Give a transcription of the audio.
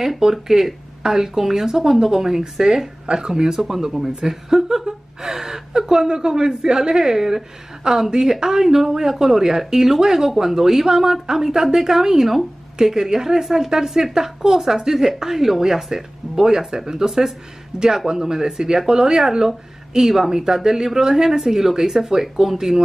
Porque al comienzo cuando comencé a leer, dije, ay, no lo voy a colorear. Y luego cuando iba a mitad de camino, que quería resaltar ciertas cosas, dije, ay, lo voy a hacer, voy a hacerlo. Entonces ya cuando me decidí a colorearlo, iba a mitad del libro de Génesis y lo que hice fue continuar.